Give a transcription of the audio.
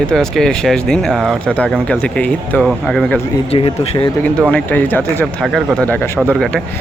যেহেতু আজকে শেষ দিন, অর্থাৎ আগামীকাল থেকে ঈদ, তো আগামীকাল ঈদ যেহেতু সেহেতু কিন্তু অনেকটাই যাত্রী চাপ থাকার কথা ঢাকা সদরঘাটে।